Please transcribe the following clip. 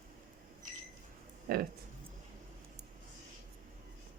Evet.